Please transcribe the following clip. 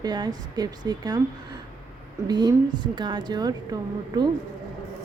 পেঁয়াজ, capsicum, beans, গাজর, tomato.